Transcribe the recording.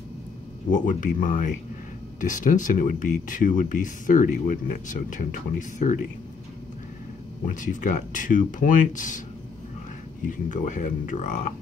What would be my distance? And it would be 2 would be 30, wouldn't it? So 10, 20, 30. Once you've got 2 points, you can go ahead and draw.